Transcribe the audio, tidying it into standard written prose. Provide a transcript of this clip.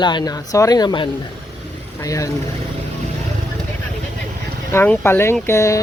Wala na. Sorry naman. Ayan. Ang palengke.